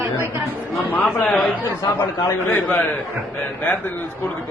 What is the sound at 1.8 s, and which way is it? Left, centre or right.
Speech, left.